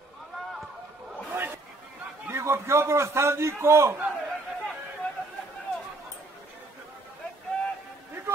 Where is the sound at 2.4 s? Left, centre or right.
Right.